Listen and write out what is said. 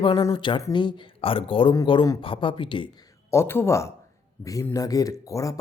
বানানো চাটনি আর গরম গরম ভাপা পিঠে অথবা ভীমনাগের কড়া।